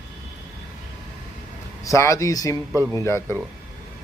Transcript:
સાદી સિમ્પલ પૂજા કરો.